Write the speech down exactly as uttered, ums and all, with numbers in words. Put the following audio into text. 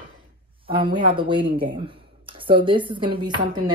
Um, we have the waiting game. So this is gonna be something that